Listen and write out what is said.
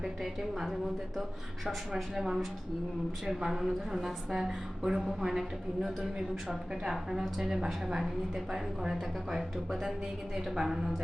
Item. মাঝে মধ্যে তো সবসময় আসলে মানুষ কি বানানোর জন্য নাস্তা ওইরকম হয় না, একটা ভিন্ন ধর্মী এবং শর্টকাটে আপনারাও চাইলে বাসা বানিয়ে নিতে পারেন। ঘরে থাকা কয়েকটা উপাদান দিয়ে কিন্তু এটা বানানো যায়।